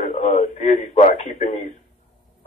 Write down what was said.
Deities by keeping these.